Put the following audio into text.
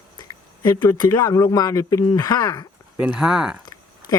ไอ้ตัวที่ล่างลงมานี่เป็นห้า เป็นห้า แต